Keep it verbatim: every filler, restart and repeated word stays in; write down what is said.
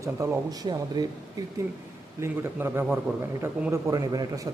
চান, তাহলে অবশ্যই আমাদের এই কৃত্রিম লিঙ্গটি আপনারা ব্যবহার করবেন। এটা কোমরে পরে নেবেন, এটার সাথে।